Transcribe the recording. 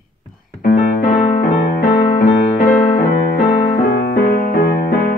(no speech)